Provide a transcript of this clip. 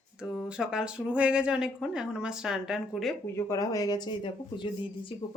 তো সকাল শুরু হয়ে গেছে অনেকক্ষণ, এখন আমার স্নান টান করে পুজো করা হয়ে গেছে। এই দেখো পুজো দিয়ে দিয়েছি। গোপাল।